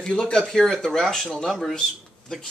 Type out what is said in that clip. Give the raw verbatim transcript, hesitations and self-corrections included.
If you look up here at the rational numbers, the